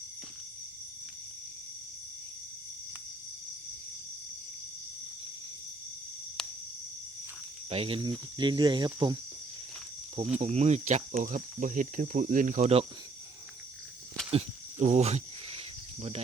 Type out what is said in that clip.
ไปกันเรื่อยๆครับผม ผมเอามือจับเอาครับบ่เฮ็ดคือผู้อื่นเขาดอก โอ้ย บ่ได้